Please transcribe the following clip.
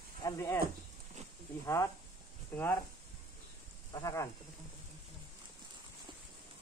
LDR. Lihat, dengar, rasakan.